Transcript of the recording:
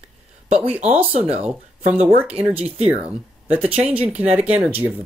But we also know from the work energy theorem that the change in kinetic energy of the